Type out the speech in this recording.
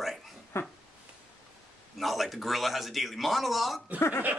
Right. Not like the gorilla has a daily monologue.